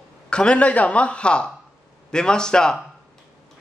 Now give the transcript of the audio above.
仮面ライダーマッハ出ました。